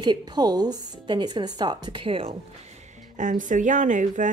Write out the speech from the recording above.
If it pulls, then it's going to start to curl. So yarn over,